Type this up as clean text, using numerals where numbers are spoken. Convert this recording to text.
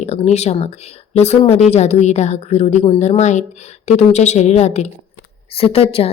अग्निशामक. लसूणमध्ये जादुई दाहक विरोधी गुणधर्म आहेत. ते तुमच्या शरीरातील सततच्या.